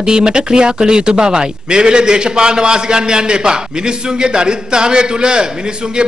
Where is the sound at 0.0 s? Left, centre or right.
Right.